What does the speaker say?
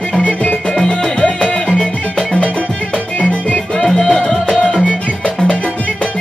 (no speech)